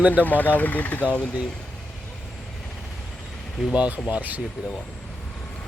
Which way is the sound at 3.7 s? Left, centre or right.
Right.